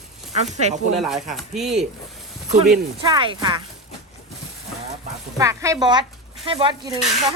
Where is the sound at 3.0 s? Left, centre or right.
Centre.